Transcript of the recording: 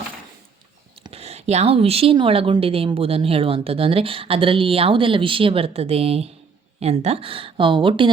ಯಾವ ವಿಷಯವನ್ನು ಒಳಗೊಂಡಿದೆ ಎಂಬುದನ್ನು ಹೇಳುವಂಥದ್ದು. ಅಂದರೆ ಅದರಲ್ಲಿ ಯಾವುದೆಲ್ಲ ವಿಷಯ ಬರ್ತದೆ ಅಂತ ಒಟ್ಟಿನ.